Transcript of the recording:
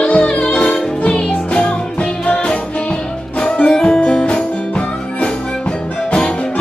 Please don't be like me.